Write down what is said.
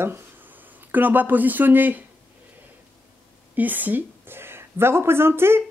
Que l'on va positionner ici va représenter